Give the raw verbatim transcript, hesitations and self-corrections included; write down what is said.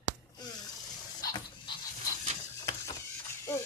Mm.